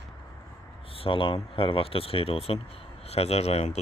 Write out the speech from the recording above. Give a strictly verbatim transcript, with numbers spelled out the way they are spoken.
Salam, hər vaxtınız xeyir olsun. Xəzər rayon.